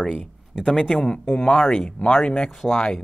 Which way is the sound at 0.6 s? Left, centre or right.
Centre.